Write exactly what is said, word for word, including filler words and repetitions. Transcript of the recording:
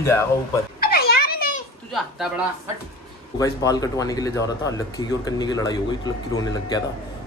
जाएगा ऊपर। अबे यार नहीं, तुझे आता बड़ा हट। तो गाइस बाल कटवाने के लिए जा रहा था, लक्की की और कन्नी की लड़ाई हो गई तो लक्की रोने लग गया था।